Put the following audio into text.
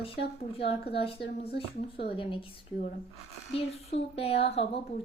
Başak Burcu arkadaşlarımıza şunu söylemek istiyorum. Bir su veya hava burcu.